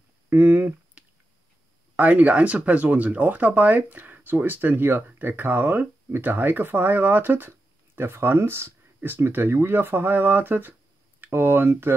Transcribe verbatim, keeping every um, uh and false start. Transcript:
Hm. Einige Einzelpersonen sind auch dabei. So ist denn hier der Karl mit der Heike verheiratet, der Franz ist mit der Julia verheiratet und